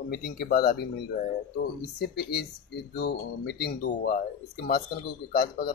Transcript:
Meeting के बाद अभी मिल रहा है, तो इससे इस जो मीटिंग दो हुआ है, इसके মাঝখানে कोई কাজ वगैरह?